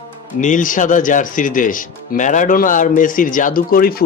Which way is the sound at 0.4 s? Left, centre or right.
Left.